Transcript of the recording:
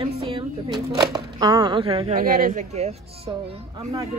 MCM, the pink one. Oh, okay. I got it as a gift, so I'm not gonna.